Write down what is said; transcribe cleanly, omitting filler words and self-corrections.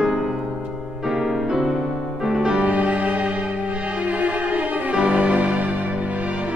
(no speech)